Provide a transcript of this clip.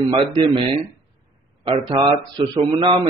मध्य में अर्थात सुषुम्ना।